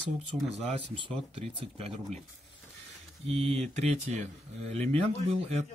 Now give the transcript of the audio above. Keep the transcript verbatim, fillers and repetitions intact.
С аукциона за семьсот тридцать пять рублей. И третий элемент был, это